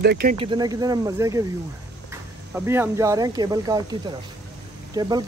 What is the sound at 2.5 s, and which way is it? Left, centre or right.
Speech, centre.